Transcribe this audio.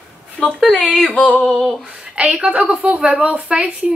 Vlotte label. En je kan het ook al volgen. We hebben al 15.